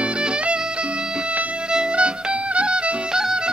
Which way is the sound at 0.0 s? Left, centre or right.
Right.